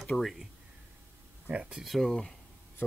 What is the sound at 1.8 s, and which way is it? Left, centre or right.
Speech, centre.